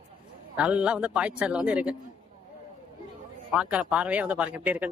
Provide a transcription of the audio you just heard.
நல்லா வந்து பாய்ச்சல்ல வந்து இருக்கு. பார்க்குற பார்வையே வந்து பாருங்க எப்படி இருக்குன்னு.